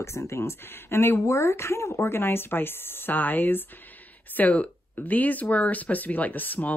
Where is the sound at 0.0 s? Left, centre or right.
Left.